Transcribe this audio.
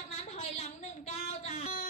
จากนั้นถอยหลัง1 ก้าวจ้า